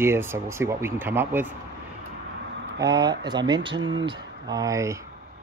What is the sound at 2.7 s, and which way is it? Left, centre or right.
Speech, centre.